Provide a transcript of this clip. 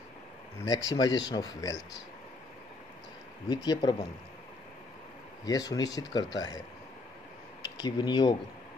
Maximisation of wealth. वित्तीय प्रबंध यह सुनिश्चित करता है कि विनियोग।